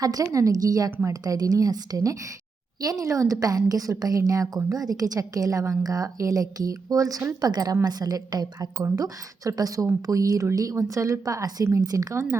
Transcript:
ಆದರೆ ನಾನು ಗೀ ಹಾಕಿ ಮಾಡ್ತಾಯಿದ್ದೀನಿ ಅಷ್ಟೇ. ಏನಿಲ್ಲ, ಒಂದು ಪ್ಯಾನ್ಗೆ ಸ್ವಲ್ಪ ಎಣ್ಣೆ ಹಾಕ್ಕೊಂಡು ಅದಕ್ಕೆ ಚಕ್ಕೆ, ಲವಂಗ, ಏಲಕ್ಕಿ, ಒಂದು ಸ್ವಲ್ಪ ಗರಂ ಮಸಾಲೆ ಟೈಪ್ ಹಾಕ್ಕೊಂಡು, ಸ್ವಲ್ಪ ಸೋಂಪು, ಈರುಳ್ಳಿ, ಒಂದು ಸ್ವಲ್ಪ ಹಸಿಮೆಣ್ಸಿನ್ಕಾಯಿ, ಒಂದು.